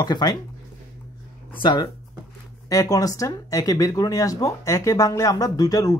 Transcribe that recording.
Okay, fine sir. A constant, একে বের করে নিয়ে আসবো। একে ভাঙলে আমরা দুইটা রুট।